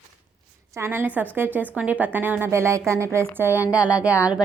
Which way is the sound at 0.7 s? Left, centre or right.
Right.